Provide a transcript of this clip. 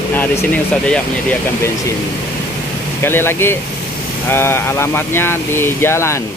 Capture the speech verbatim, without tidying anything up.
Nah, di sini Ustadz Yaya menyediakan bensin. Sekali lagi uh, alamatnya di Jalan.